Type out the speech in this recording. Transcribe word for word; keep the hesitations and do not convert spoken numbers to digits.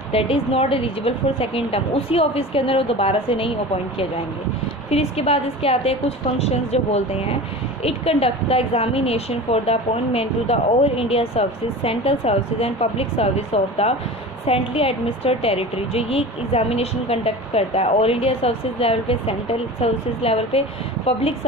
That is not eligible for second term. उसी office के अंदर वो दोबारा से नहीं अपॉइंट किए जाएंगे। फिर इसके बाद इसके आते हैं कुछ फंक्शंस जो बोलते हैं। It conduct the examination for the appointment to the All India Services, Central Services and Public Service of the Centrally Administered Territory. जो ये एग्जामिनेशन कंडक्ट करता है all India services level पे, central services level पे, public.